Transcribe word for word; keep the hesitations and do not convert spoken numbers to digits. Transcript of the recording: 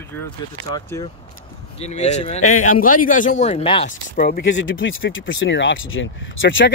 Drew, it's good to talk to you. Good to meet you, man. Hey, I'm glad you guys aren't wearing masks, bro, because it depletes fifty percent of your oxygen. So check